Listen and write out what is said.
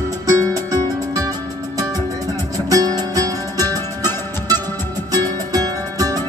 (no speech)